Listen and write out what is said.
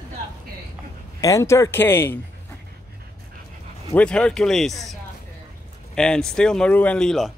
Enter Kane with Hercules and still Maru and Leela.